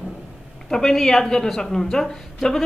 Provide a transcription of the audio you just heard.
तपाईले याद गर्न सक्नुहुन्छ। जब।